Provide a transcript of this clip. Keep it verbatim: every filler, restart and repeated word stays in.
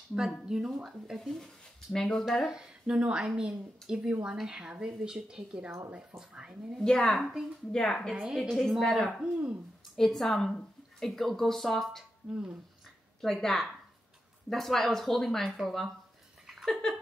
But you know what? I think Mango's better? No, no. I mean, if we wanna have it, we should take it out like for five minutes. Yeah. Or something. right? Yeah, it's, it tastes It's more, better. Mm. It's um, it go, goes soft Mm. like that. That's why I was holding mine for a while.